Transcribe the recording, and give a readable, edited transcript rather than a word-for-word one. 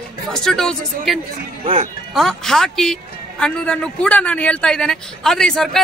First dose, second ಹಾಕಿ ಅನ್ನೋದನ್ನು ಕೂಡ ನಾನು ಹೇಳ್ತಾ ಇದ್ದೇನೆ. ಆದ್ರೆ ಈ ಸರ್ಕಾರ.